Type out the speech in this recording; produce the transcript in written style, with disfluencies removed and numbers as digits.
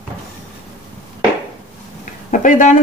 അപ്പോൾ ഇതാണ്.